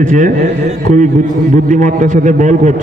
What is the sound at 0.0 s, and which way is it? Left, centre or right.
A man's voice, right.